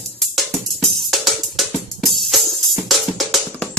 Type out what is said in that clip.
(no speech)